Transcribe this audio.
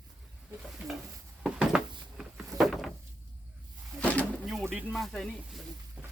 อยู่ดินมาใส่นี่